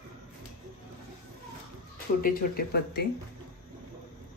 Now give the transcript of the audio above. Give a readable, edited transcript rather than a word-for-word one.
छोटे छोटे पत्ते.